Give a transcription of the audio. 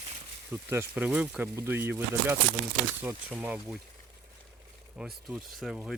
Тут теж прививка, буду її видаляти, бо не той сорт, що мав бути. Ось тут все в.